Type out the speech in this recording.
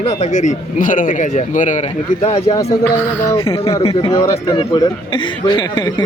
ना आता घरी प्रत्येकाच्या. बरोबर आहे. मग ती दाजी असंच राहणार गावात 10 रुपये रस्त्याने पडेल. बहीण आपली.